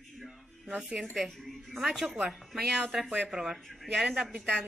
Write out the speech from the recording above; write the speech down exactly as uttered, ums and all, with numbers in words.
No siente. Ama çok var. Mañana otra puede probar. Yarın da bir tane.